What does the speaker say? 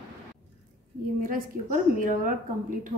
ये मेरा इसके ऊपर mirror work complete हो।